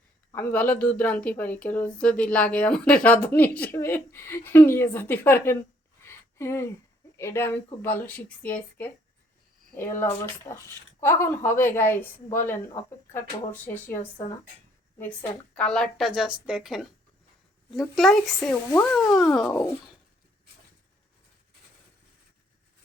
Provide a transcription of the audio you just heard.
আমি ভালো দুধ রাঁধতে পারি, কেউ যদি লাগে আমার রাঁধুনি হিসেবে নিয়ে যেতে পারেন। হ্যাঁ, এটা আমি খুব ভালো শিখছি আজকে। এই হলো অবস্থা। কখন হবে গাইস বলেন? অপেক্ষার প্রহর শেষই হচ্ছে না। দেখছেন কালারটা, জাস্ট দেখেন, লুক লাইক সে ওয়াও।